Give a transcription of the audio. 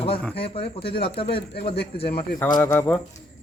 খাবার খেয়ে পরে প্রতিদিন রাত্রেবেলা একবার দেখতে যাই মাটির। খাওয়া দাওয়া করার পর।